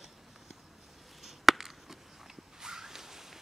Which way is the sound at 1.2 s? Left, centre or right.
Centre.